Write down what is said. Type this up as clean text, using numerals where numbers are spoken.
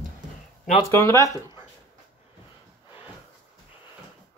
Now let's go in the bathroom.